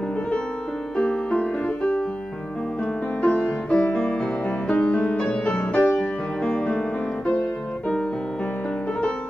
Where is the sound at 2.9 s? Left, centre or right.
Left.